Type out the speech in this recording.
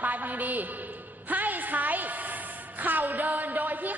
ไปฟังดีๆให้ใช้ เข่าเดินโดยที่